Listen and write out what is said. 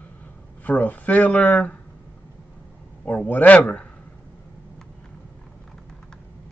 For a filler or whatever.